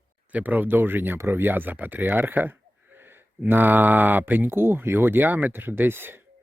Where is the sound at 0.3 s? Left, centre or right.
Right.